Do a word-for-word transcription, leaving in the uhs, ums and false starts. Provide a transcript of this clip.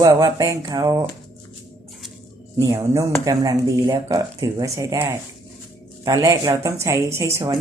ว่าว่าแป้งเขา เหนียวนุ่มกำลังดีแล้วก็ถือว่าใช้ได้ ตอนแรกเราต้องใช้ใช้ช้อน